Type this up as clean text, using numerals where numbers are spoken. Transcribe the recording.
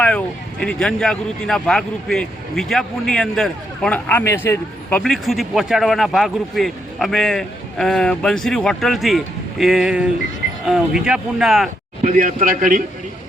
આવ્યો એની જનજાગૃતિના ભાગરૂપે વિજાપુરની અંદર પણ આ મેસેજ પબ્લિક સુધી પહોંચાડવાના ભાગરૂપે અમે બંસરી હોટલથી વિજાપુરના પદયાત્રા કરી.